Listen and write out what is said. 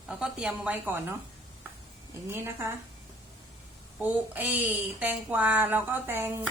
เราก็เตรียมไว้ก่อนเนาะ อย่างนี้นะคะ ปูไอ้แตงกวาเราก็แตง